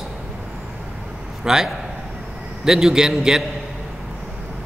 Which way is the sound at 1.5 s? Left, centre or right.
Centre.